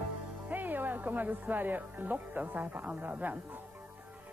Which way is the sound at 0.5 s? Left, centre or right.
Right.